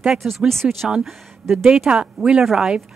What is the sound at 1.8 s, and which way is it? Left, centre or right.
Speech, centre.